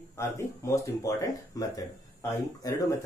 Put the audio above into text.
Are the most important method. ಆ ಎರಡು method.